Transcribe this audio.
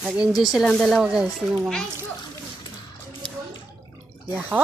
Nag-enjoy silang dalawa, guys. Tingnan mo. Yahoo!